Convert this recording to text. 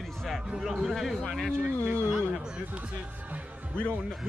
Savvy. We don't have a financial education. We don't have a business sense. We don't.